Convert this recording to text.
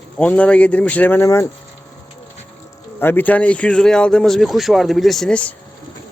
Onlara yedirmişler hemen hemen. Bir tane 200 liraya aldığımız bir kuş vardı bilirsiniz.